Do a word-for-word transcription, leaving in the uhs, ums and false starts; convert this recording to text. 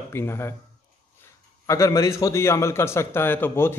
पीना है। अगर मरीज़ ख़ुद ये अमल कर सकता है तो बहुत।